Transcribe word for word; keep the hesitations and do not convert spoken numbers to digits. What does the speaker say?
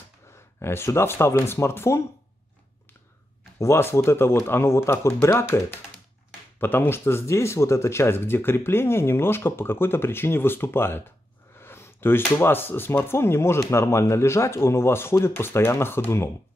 Э, сюда вставлен смартфон. У вас вот это вот, оно вот так вот брякает, потому что здесь вот эта часть, где крепление, немножко по какой-то причине выступает. То есть у вас смартфон не может нормально лежать, он у вас ходит постоянно ходуном.